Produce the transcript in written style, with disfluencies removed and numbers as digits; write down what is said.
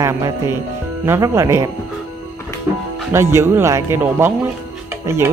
Làm thì nó rất là đẹp, nó giữ lại cái độ bóng ấy, nó giữ.